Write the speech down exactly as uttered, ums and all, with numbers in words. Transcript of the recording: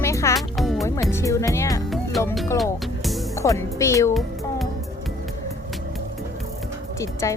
ไหมคะ โอ้ยเหมือนชิลนะเนี่ย ลมโกรก ขนปิวอ๋อ จิตใจ